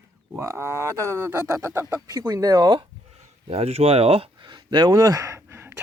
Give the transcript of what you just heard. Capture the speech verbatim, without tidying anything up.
와, 따다다다다닥 피고 있네요. 네, 아주 좋아요. 네, 오늘.